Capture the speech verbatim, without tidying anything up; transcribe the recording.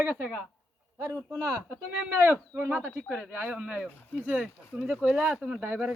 গেছে গা। গাড়ি উঠতো না। তুমি এমনি আয়ো, তোমার মাথা ঠিক করে দে, আয়ো এমনি আয়ো। কিসে? তুমি যে কইলা তোমার ড্রাইভারের।